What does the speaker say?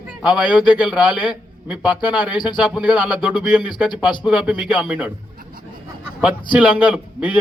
అవి అయోధ్యకి వెళ్ళి రాలే, మీ పక్కన రేషన్ షాప్ ఉంది కదా, అందులో దొడ్డు బియ్యం తీసుకొచ్చి పసుపు కప్పి మీకే అమ్మినాడు. పచ్చి లంగలు.